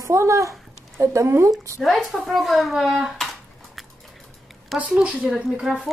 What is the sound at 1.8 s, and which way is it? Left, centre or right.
Speech, centre.